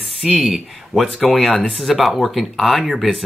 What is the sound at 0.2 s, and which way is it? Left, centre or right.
Speech, centre.